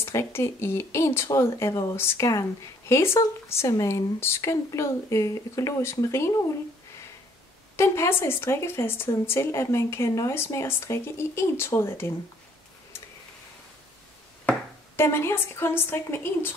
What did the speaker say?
Strikke det i en tråd af vores garn Hazel, som er en skøn blød økologisk merinould. Den passer i strikkefastheden til, at man kan nøjes med at strikke i en tråd af den. Da man her skal kun strikke med en tråd,